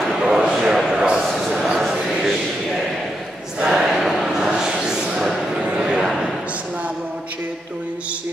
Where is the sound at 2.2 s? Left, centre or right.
Centre.